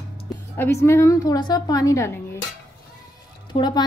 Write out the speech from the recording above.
अब इसमें हम थोड़ा सा पानी डालेंगे, थोड़ा पानी।